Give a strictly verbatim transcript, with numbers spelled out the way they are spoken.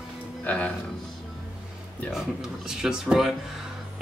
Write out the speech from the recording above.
Um, yeah. It's just Roy.